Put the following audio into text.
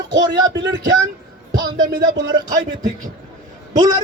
Koruyabilirken pandemide bunları kaybettik. Bunları